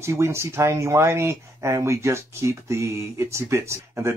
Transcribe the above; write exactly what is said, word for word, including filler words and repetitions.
Weensy, tiny, whiny, and we just keep the itsy bitsy. And then